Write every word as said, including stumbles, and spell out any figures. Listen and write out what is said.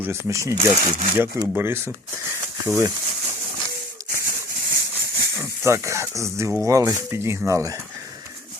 Дуже смачні, дякую. Дякую Борису, що ви так здивували, підігнали.